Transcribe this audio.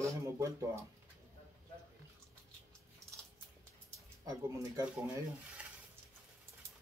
Los hemos vuelto a comunicar con ellos.